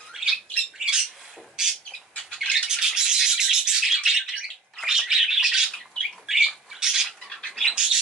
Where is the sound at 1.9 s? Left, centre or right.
Centre.